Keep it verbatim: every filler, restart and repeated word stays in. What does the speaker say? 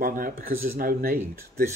One out because there's no need. This